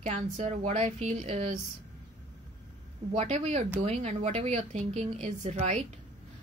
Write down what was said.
Cancer, what I feel is whatever you're doing and whatever you're thinking is right.